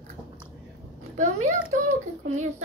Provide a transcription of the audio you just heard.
Pero mira todo lo que comí.